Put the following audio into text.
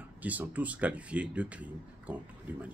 qui sont tous qualifiés de crimes contre l'humanité.